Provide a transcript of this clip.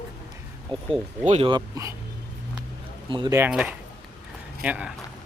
โอ้โหดูครับ มือแดงเลย เนี่ย